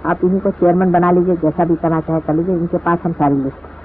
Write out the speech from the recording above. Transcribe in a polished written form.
आप इन्हीं को चेयरमैन बना लीजिए, जैसा भी करना चाहे कर लीजिए, इनके पास हम सारी लिस्ट।